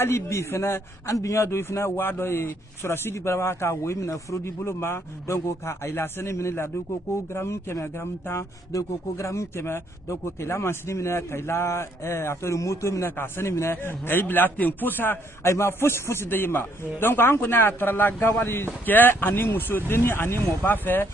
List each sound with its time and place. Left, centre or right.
0.0 s speech: left